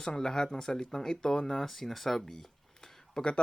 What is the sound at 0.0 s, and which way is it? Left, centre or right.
Speech, centre.